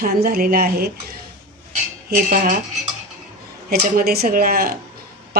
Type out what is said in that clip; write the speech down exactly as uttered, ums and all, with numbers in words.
छान झालेला आहे. हे पहा, ह्याच्यामध्ये सगळा.